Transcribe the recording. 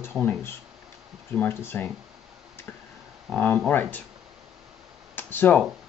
Tonies. It's pretty much the same. All right. So.